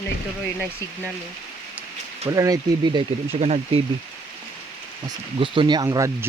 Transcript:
Tuloy na signal oh. Wala na yung TV dai kay di mo siya ganag TV. Mas gusto niya ang radyo.